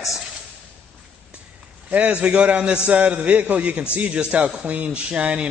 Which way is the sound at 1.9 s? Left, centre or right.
Right.